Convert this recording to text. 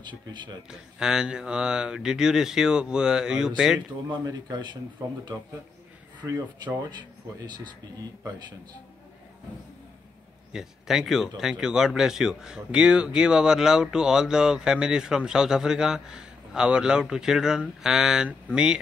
Much appreciate that. And did you receive, you paid? I received all my medication from the doctor, free of charge for SSPE patients. Yes. Thank you. Thank you. God bless you. Give our love to all the families from South Africa, our love to children and me.